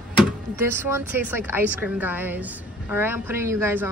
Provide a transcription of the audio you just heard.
This one tastes like ice cream, guys. All right, I'm putting you guys on.